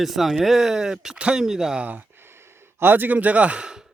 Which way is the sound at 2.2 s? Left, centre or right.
Right.